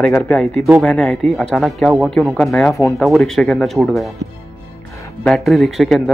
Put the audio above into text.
घर पे आई थी, दो बहनें आई थी। अचानक क्या हुआ कि उनका नया फ़ोन था वो रिक्शे के अंदर छूट गया, बैटरी रिक्शे के अंदर।